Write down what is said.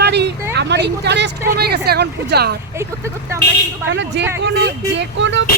আমার ইন্টারেস্ট কমে গেছে এখন পূজার। এই করতে করতে আমরা কিন্তু বাড়ি কেন যে কোনো।